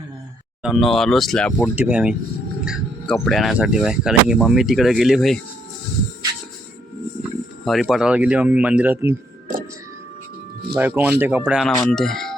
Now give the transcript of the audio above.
मित्रांनो, आलो स्लॅबवरती भाई मी कपडे आणण्यासाठी भाई, कारण की मम्मी तिकडे गेली भाई, हरिपाठाला गेली मम्मी मंदिरात. बायको म्हणते कपडे आणा म्हणते.